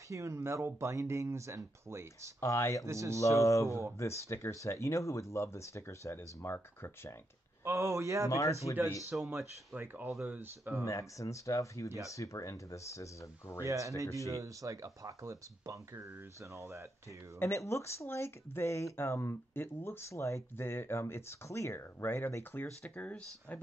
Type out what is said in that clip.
Hewn metal bindings and plates. I This is so cool. love this sticker set. You know who would love this sticker set is Mark Cruikshank. Oh yeah, because he does Mark would be so much, like all those mechs and stuff. He would be super into this. This is a great sticker and they do sheet. those like apocalypse bunkers and all that too. And it looks like it's clear, right? Are they clear stickers? I